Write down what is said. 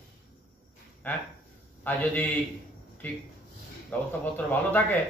হ্যাঁ, আর যদি ঠিক ব্যবস্থাপত্র ভালো থাকে।